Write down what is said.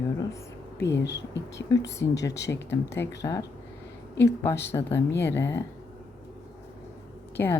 1 2 3 zincir çektim tekrar. İlk başladığım yere geldim.